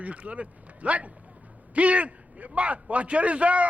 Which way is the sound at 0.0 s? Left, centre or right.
Right.